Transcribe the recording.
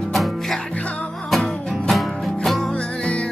Come on, coming in.